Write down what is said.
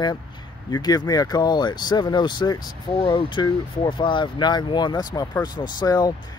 You give me a call at 706-402-4591. That's my personal cell.